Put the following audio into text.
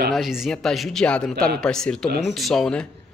A engrenagemzinha tá judiada, não tá, meu parceiro? Tomou muito sol, né?